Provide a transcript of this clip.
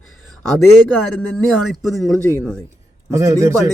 അതേ കാര്യം തന്നെയാണ് ഇപ്പൊ നിങ്ങളും ചെയ്യുന്നത്. മുസ്ലിം പള്ളി.